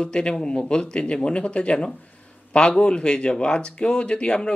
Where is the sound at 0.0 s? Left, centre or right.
Left.